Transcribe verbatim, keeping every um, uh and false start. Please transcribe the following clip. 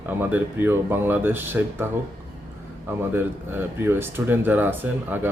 আমাদের প্রিয় বাংলাদেশ সেফ থাকুক। আমাদের আহ, প্রিয় স্টুডেন্ট যারা আছেন, আগামী।